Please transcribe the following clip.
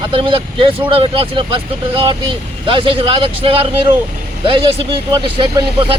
అతని మీద కేసు కూడా పెట్టాల్సిన పరిస్థితి ఉంటుంది. కాబట్టి దయచేసి రాధాకృష్ణ గారు, మీరు దయచేసి మీ ఇటువంటి స్టేట్మెంట్ ఇంకోసారి.